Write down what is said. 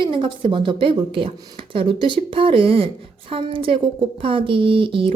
있는 값을 먼저 빼볼게요. 자, 루트 18은 3제곱 곱하기 2로.